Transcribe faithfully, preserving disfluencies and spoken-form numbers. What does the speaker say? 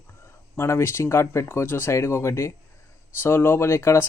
మన visiting card పెట్టుకోవచ్చు side కి ఒకటి. సో లోపల ఇక్కడ.